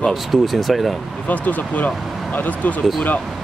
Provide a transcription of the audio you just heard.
Of stools inside lah. The first stools are pulled out. Other stools are pulled out.